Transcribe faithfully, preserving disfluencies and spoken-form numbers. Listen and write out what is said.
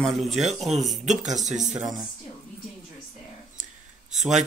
Ludzie, Ozdóbka z tej strony. Słuchajcie.